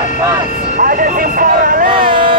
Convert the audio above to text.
Haideți în paralel!